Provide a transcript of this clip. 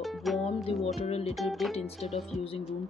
Warm the water a little bit instead of using room